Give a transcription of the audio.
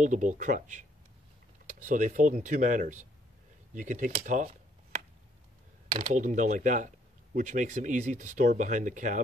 Foldable crutch. So they fold in two manners. You can take the top and fold them down like that, which makes them easy to store behind the cab.